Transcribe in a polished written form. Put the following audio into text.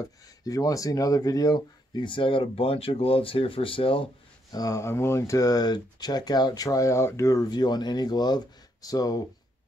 If you want to see another video, you can see I got a bunch of gloves here for sale. I'm willing to check out, try out, do a review on any glove. So